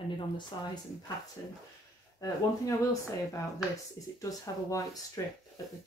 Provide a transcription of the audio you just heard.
Depending on the size and pattern. One thing I will say about this is it does have a white strip at the